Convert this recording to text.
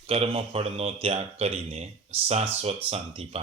કર્મફળનો ત્યાગ કરીને શાશ્વત શાંતિ.